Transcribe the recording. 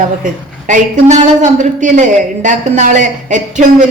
നമുക്ക് കഴിക്കുന്ന ആളെ സംതൃപ്തിയല്ലേ ഉണ്ടാക്കുന്ന ആളെ ഏറ്റവും വലിയ.